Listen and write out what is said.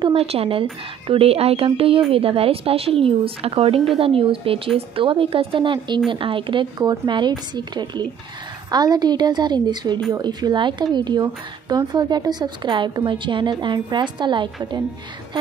To my channel. Today I come to you with a very special news. According to the news pages, Tuba Büyüküstün and Engin Akyürek got married secretly. All the details are in this video. If you like the video, don't forget to subscribe to my channel and press the like button.